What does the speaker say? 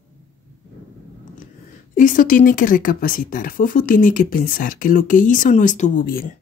Esto tiene que recapacitar. Fofo tiene que pensar que lo que hizo no estuvo bien.